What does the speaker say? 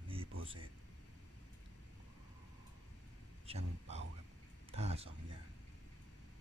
นี่ process ช่างเปาครับท่าสองอย่าง